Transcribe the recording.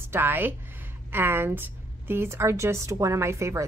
Die, and these are just one of my favorites.